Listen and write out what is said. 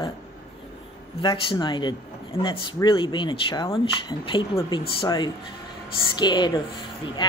vaccinated, and that's really been a challenge, and people have been so scared of the